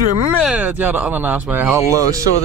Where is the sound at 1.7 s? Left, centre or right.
Right.